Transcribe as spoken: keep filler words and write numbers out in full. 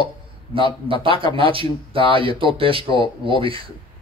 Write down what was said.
Na, na takav način da je to teško u ovih.